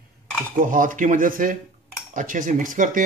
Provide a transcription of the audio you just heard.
इसको हाथ की मदद से अच्छे से मिक्स करते हैं।